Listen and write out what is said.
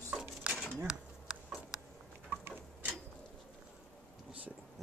Here. Let me see.